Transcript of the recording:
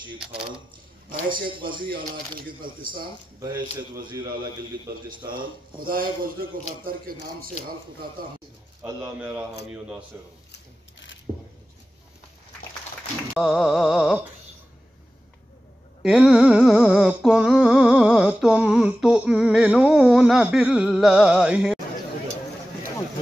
रशीद खान। बहैसियत वज़ीर आला गिलगित बल्तिस्तान। बहैसियत वज़ीर आला गिलगित बल्तिस्तान। खुदाए बुज़ुर्ग व बरतर के नाम से हल्फ उठाता हूँ। अल्लाह मेरा हामी व नासिर हो। إن كنتم تؤمنون بالله۔